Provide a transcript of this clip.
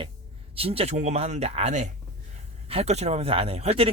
진짜 좋은 것만 하는데 안 해. 할 것처럼 하면서 안 해. 활대리.